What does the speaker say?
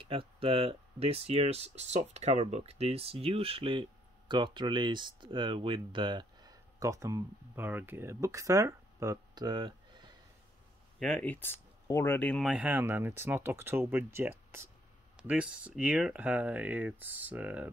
At this year's softcover book. These usually got released with the Gothenburg Bookfair, but yeah, it's already in my hand and it's not October yet. This year it's